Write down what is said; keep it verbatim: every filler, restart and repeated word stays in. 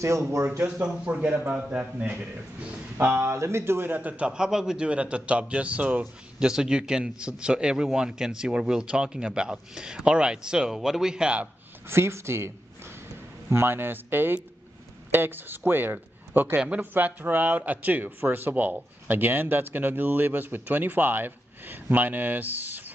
Still work. Just don't forget about that negative. Uh, let me do it at the top. How about we do it at the top, just so just so you can, so, so everyone can see what we're talking about. All right. So what do we have? fifty minus eight x squared. Okay, I'm gonna factor out a two first of all. Again, that's gonna leave us with twenty-five minus